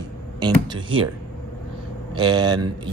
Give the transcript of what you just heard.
into here. And